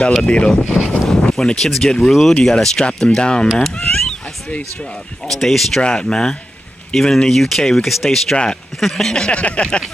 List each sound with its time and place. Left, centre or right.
0.2 s a sound: left
0.7 s boat: centre
1.3 s speech: centre
3.9 s cat: centre
5.3 s speech: centre
5.8 s speech: centre
9.2 s a sound: left